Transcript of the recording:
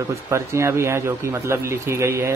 कुछ पर्चियां भी हैं जो कि मतलब लिखी गई है।